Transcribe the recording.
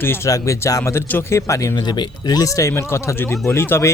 Twist রাখবে যা আমাদের চোখে পানি এনে দেবে। রিলিজ টাইমের কথা যদি বলি, তবে।